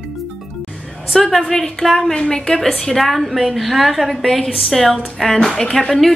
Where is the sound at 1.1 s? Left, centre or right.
Centre.